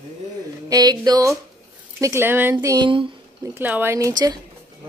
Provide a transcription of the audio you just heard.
एक दो निकले हुए हैं, तीन निकला हुआ है नीचे।